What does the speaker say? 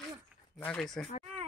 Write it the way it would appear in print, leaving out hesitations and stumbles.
ना कैसे?